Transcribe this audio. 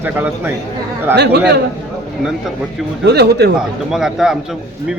काळात नाही तर नाही, होते. अकोल्यात नंतर होते, होते, होते. तर मग आता आमचं मी.